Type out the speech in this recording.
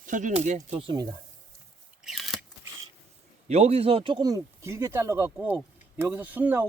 쳐주는 게 좋습니다. 여기서 조금 길게 잘라 갖고 여기서 순 나오게.